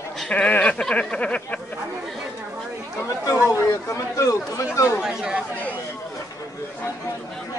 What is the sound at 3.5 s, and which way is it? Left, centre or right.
Speech, left.